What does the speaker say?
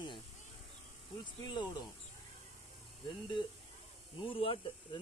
Full ஸ்பீடில் ஓடும். 200 what.